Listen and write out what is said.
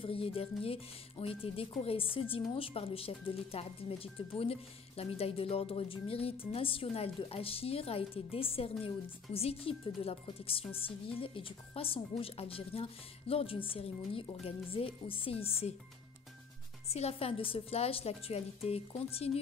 Février dernier ont été décorés ce dimanche par le chef de l'État Abdelmadjid Tebboune. La médaille de l'Ordre du mérite national de Achir a été décernée aux équipes de la protection civile et du Croissant Rouge algérien lors d'une cérémonie organisée au CIC. C'est la fin de ce flash, l'actualité continue.